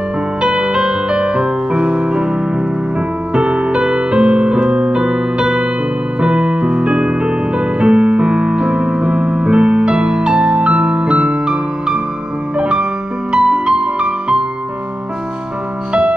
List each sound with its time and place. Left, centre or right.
0.4 s music: centre
3.3 s music: right
15.9 s music: right